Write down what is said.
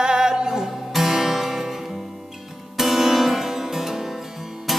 You.